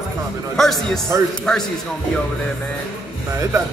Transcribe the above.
Perseus. Perseus gonna be over there, man. Man, it's that.